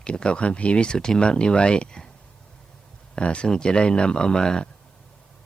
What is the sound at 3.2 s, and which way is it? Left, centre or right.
Speech, left.